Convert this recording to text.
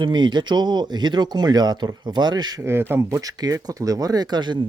Розумію, для чого гідроакумулятор, вариш там бочки, котли, вари, каже,